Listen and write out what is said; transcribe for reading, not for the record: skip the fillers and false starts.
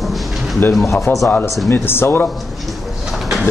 للمحافظة على سلمية الثورة.